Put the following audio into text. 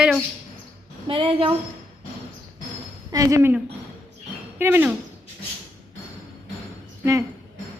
বেরো, বেরিয়ে যাও। এই যে মিনু, কিরে মিনু, নে।